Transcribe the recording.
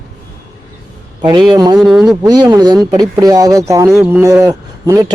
பழைய மனிதனிலிருந்து புதிய மனிதன் படிப்படியாக தானே முன்னேற்ற.